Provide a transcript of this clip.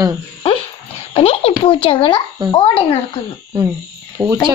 പിന്നെ ഈ പൂച്ചകൾ ഓടി നടക്കുന്നു. പൂച്ച.